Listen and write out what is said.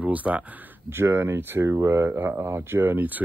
That journey to our journey to.